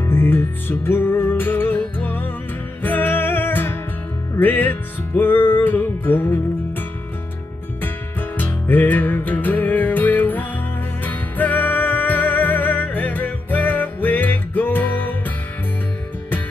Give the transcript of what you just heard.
It's a world of wonder, it's a world of woe. Everywhere we wander, everywhere we go.